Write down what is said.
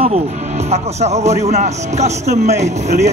Ako sa hovorí u nás, custom made.